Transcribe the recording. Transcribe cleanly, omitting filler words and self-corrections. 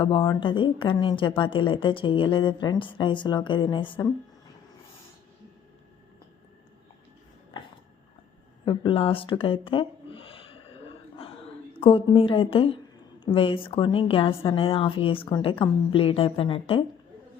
బాగుంటుంది. కానీ నేను చపాతీలు అయితే చేయలేదు ఫ్రెండ్స్, రైస్లోకే తినేస్తాం. ఇప్పుడు లాస్ట్కి అయితే కొత్తిమీర అయితే వేసుకొని గ్యాస్ అనేది ఆఫ్ చేసుకుంటే కంప్లీట్ అయిపోయినట్టే.